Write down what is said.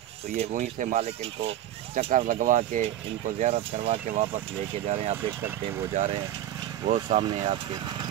तो ये वहीं से मालिक इनको चक्कर लगवा के, इनको ज़ियारत करवा के वापस लेके जा रहे हैं। आप देख सकते हैं वो जा रहे हैं, वो सामने आपके।